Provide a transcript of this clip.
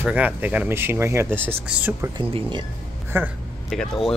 Forgot, they got a machine right here. This is super convenient. Huh. They got the oil.